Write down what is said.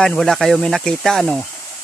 Wala kayo may nakita ano?